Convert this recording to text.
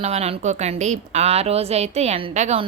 అని అనుకోకండి. ఆ రోజు అయితే ఎండగా.